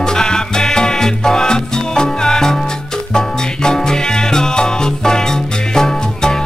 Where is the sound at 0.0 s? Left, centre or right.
Centre.